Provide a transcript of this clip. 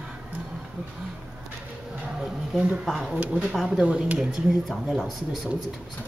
每个人都巴，我都巴不得我的眼睛是长在老师的手指头上。